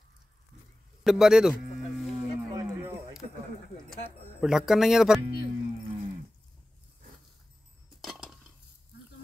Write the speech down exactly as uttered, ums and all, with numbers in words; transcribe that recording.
डिब्बा दे दो, ढक्कन नहीं है तो।